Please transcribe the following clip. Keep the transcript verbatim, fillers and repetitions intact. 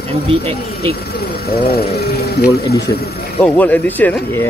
M B X eight. Oh. World Edition. Oh, World Edition eh? Yeah.